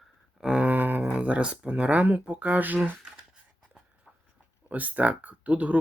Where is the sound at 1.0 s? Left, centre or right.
Right.